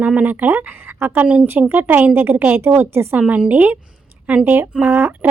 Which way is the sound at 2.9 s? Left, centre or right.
Right.